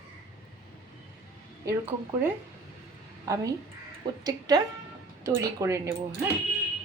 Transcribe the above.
এরকম করে আমি প্রত্যেকটা তৈরি করে নেব। হ্যাঁ।